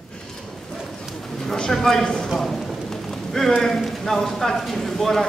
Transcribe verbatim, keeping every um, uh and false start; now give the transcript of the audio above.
Proszę Państwa, byłem na ostatnich wyborach.